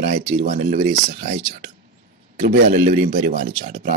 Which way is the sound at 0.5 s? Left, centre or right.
Right.